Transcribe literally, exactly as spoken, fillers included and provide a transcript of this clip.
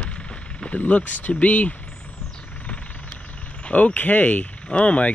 It looks to be okay. Oh my